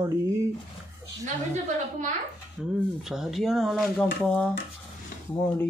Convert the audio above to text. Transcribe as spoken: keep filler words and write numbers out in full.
அடி. ம், சரியான ஆளாக இருக்கான்ப்பா. அம்மாடி.